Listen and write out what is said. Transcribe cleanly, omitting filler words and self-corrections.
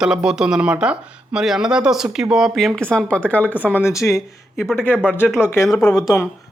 తెలబోతోందనమాట. మరి అన్నదాత సుఖీభవ, పిఎం కిసాన్ పథకాలకు సంబంధించి ఇప్పటికే బడ్జెట్లో కేంద్ర ప్రభుత్వం